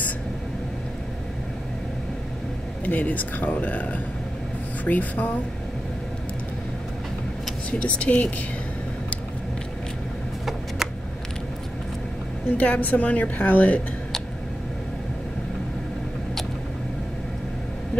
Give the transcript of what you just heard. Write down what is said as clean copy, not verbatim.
And it is called a Free Fall. So you just take and dab some on your palette. You